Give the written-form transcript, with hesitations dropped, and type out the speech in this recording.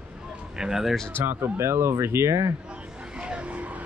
And there's a Taco Bell over here.